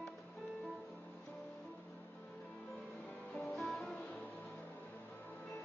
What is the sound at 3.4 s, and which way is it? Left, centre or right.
Music, centre.